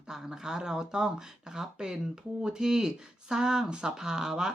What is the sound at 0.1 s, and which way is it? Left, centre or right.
Speech, centre.